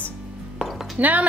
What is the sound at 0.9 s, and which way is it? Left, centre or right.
Speech, right.